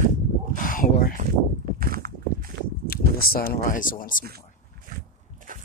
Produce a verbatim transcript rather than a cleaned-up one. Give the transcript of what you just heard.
Or will the sun rise once more?